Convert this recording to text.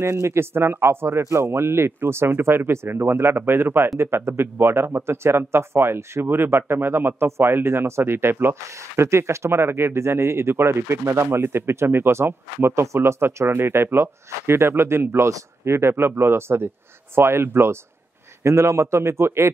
నేను మీకు ఇస్తున్నాను ఆఫర్ రేట్ లో ఓన్లీ 275 రూపీస్, 275 రూపాయలు. ఇది పెద్ద బిగ్ బార్డర్, మొత్తం చీరంతా ఫాయిల్ షిబురి బట్ట మీద మొత్తం ఫాయిల్ డిజైన్ వస్తుంది. ఈ టైప్ లో ప్రతి కస్టమర్ అడిగే డిజైన్ ఇది కూడా రిపీట్ మీద మళ్ళీ తెప్పించాం మీకోసం. మొత్తం ఫుల్ వస్తుంది చూడండి ఈ టైప్ లో. ఈ టైప్ లో దీని బ్లౌజ్, ఈ టైప్ లో బ్లౌజ్ వస్తుంది, ఫాయిల్ బ్లౌజ్. ఇందులో మొత్తం మీకు 8